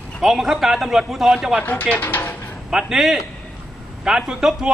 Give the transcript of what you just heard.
กองบังคับการตำรวจภูธรจังหวัดภูเก็ต บัดนี้ การฝึกทบทวน